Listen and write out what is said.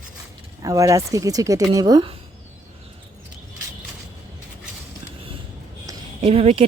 আবার আজকে কিছু কেটে নিব। এইভাবে কেটে।